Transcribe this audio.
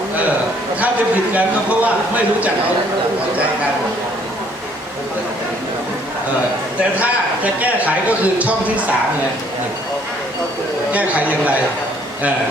เออถ้าจะผิดกันก็เพราะว่าไม่รู้จักเอาอกเอาใจกัน เออแต่ถ้าจะแก้ไขก็คือช่องที่สามไง แก้ไขอย่างไรเออ